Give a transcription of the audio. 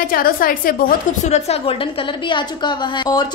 चारों साइड से बहुत खूबसूरत सा गोल्डन कलर भी आ चुका हुआ है। और।